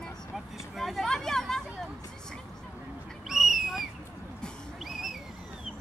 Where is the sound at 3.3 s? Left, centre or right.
Centre.